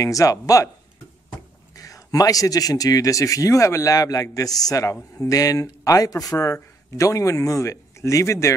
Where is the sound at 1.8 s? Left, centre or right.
Left.